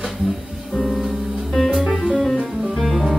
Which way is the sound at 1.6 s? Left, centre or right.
Centre.